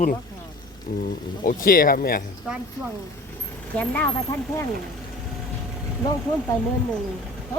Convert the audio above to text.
บ่ขาด โอเคครับแม่ ตอนช่วงแกมเล่าไปท่านแท่งลงทุนไป10,000เขา